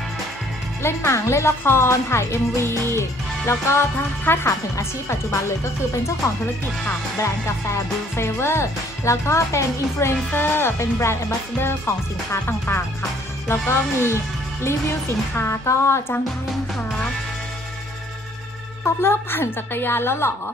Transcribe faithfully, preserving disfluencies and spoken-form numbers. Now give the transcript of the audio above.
เล่นหนังเล่นละครถ่าย เอ็ม วี แล้วก็ถ้าถ้าถามถึงอาชีพปัจจุบันเลยก็คือเป็นเจ้าของธุรกิจค่ะ แบรนด์กาแฟ Brew Flavor แล้วก็เป็นอินฟลูเอนเซอร์เป็น brand ambassador ของสินค้าต่างๆค่ะ แล้วก็มีรีวิวสินค้าก็จ้างได้นะคะ ท็อปเลิกปั่นจักรยานแล้วเหรอ?